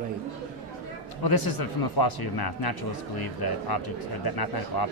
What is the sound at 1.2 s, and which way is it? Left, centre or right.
Speech, left.